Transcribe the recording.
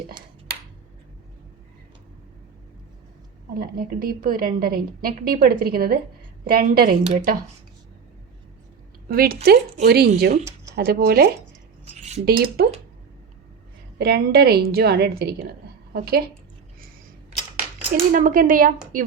അല്ല, neck deep 2.5 inch. Neck deep എടുത്തിരിക്കുന്നത് 2.5 inch കേട്ടോ. വിഡ്ത്ത് 1 ഇഞ്ചും അതുപോലെ ഡീപ്പ് 2.5 ഇഞ്ചുമാണ് എടുത്തിരിക്കുന്നത്. ഓക്കെ, ഇനി നമുക്ക് എന്ത് ചെയ്യാം?